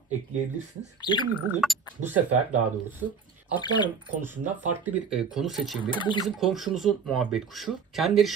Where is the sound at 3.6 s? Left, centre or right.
Centre.